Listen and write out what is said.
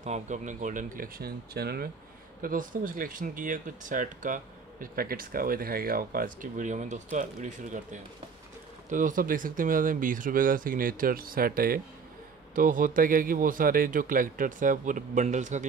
तो आपको अपने golden collection channel में। तो दोस्तों कुछ कलेक्शन की है, कुछ सेट का, कुछ पैकेट्स का, वही दिखाएगा आपको आज की वीडियो में। दोस्तों वीडियो शुरू करते हैं। तो दोस्तों आप देख सकते हैं मेरे 20 रुपये का सिग्नेचर सेट है ये। तो होता है क्या कि बहुत सारे जो कलेक्टर्स है पूरे बंडल्स का।